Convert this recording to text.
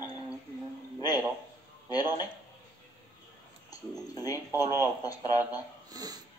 Vero? Vero, ne? Svincolo autostrada.